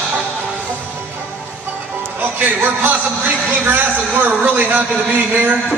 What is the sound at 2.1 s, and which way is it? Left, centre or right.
A man's voice, right.